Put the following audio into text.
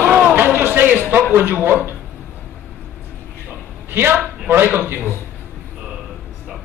Can you say stop when you want? Here, or I continue? Stop.